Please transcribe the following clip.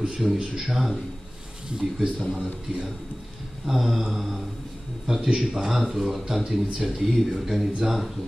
Ripercussioni sociali di questa malattia. Ha partecipato a tante iniziative, organizzato.